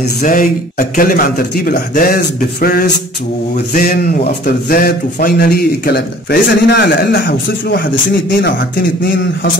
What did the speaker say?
إزاي اتكلم عن ترتيب الأحداث ب first و then و after that و finally الكلام ده. فإذا هنا على الأقل هوصف له حدثين اتنين أو حاجتين اتنين حصلوا.